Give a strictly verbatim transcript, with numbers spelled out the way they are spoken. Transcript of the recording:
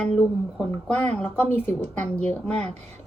รูขุมขนกว้าง แล้วก็มีสิวอุดตันเยอะมาก